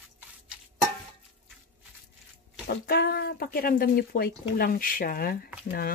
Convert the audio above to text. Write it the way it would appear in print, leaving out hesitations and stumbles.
Pagka pakiramdam niyo po ay kulang siya na